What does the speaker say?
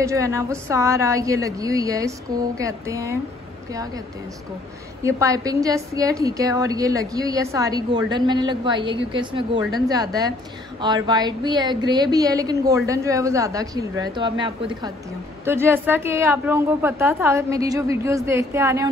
जो है ना वो सारा ये लगी हुई है, इसको कहते हैं, क्या कहते हैं इसको, ये पाइपिंग जैसी है, ठीक है। और ये लगी हुई है सारी गोल्डन मैंने लगवाई है क्योंकि इसमें गोल्डन ज़्यादा है और वाइट भी है, ग्रे भी है, लेकिन गोल्डन जो है वो ज़्यादा खिल रहा है। तो अब मैं आपको दिखाती हूँ। तो जैसा कि आप लोगों को पता था, मेरी जो वीडियोस देखते आ रहे हैं।